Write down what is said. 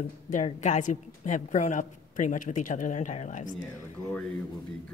They're guys who have grown up pretty much with each other their entire lives. Yeah, the glory will be.